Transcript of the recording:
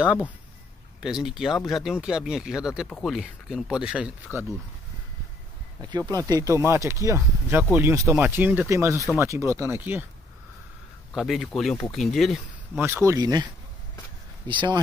Quiabo, pezinho de quiabo, já tem um quiabinho aqui, já dá até para colher, porque não pode deixar ficar duro. Aqui eu plantei tomate aqui, ó. Já colhi uns tomatinhos, ainda tem mais uns tomatinhos brotando aqui, ó. Acabei de colher um pouquinho dele, mas colhi, né? Isso é uma